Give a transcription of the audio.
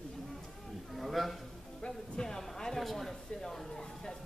On my left? Brother Tim, I don't want to sit on this.